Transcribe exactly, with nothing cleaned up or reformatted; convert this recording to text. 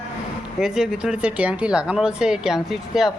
এই যে ভিতরে যে ট্যাঙ্কটি লাগানো রয়েছে, এই ট্যাঙ্কটিতে।